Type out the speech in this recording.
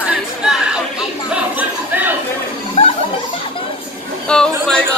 Oh my god.